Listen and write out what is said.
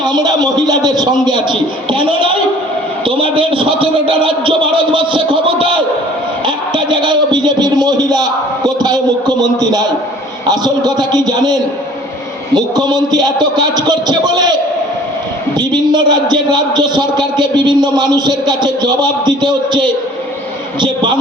আমরা মহিলাদের সঙ্গে আছি। কেন নয়? তোমাদের 17টা রাজ্য ভারতবর্ষে ক্ষমতায়, একটা জায়গায়ও বিজেপির মহিলা কোথায় মুখ্যমন্ত্রী নাই। আসল কথা কি জানেন? মুখ্যমন্ত্রী এত কাজ করছে বলে বিভিন্ন রাজ্যের রাজ্য সরকারকে বিভিন্ন মানুষের কাছে জবাব দিতে হচ্ছে যে।